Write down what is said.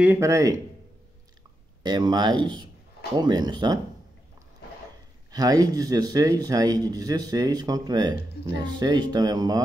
Peraí. É mais ou menos, tá? Raiz de 16, raiz de 16, quanto é? Né? 6, então é